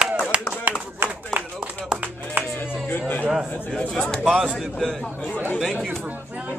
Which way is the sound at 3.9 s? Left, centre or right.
Centre.